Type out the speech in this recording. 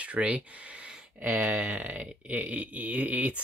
It's